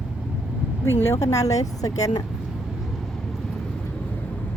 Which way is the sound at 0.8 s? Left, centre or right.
Left.